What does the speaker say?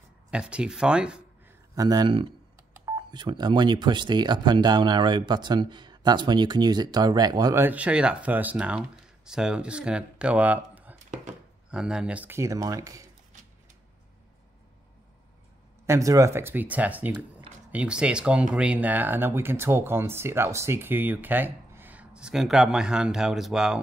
FT5, and then and when you push the up and down arrow button, that's when you can use it direct. Well, I'll show you that first now. So I'm just going to go up and then just key the mic. M0FXB test. And you can see it's gone green there, and then we can talk on, that was CQ UK. Just going to grab my handheld as well.